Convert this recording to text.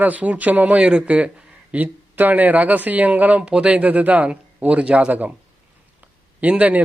சூட்சுமமும் இருக்குது. இத்தனை ரகசியங்களும் புதைந்தது தான் ஒரு ஜாதகம். இந்த